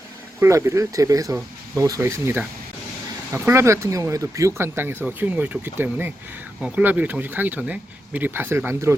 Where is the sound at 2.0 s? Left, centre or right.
Right.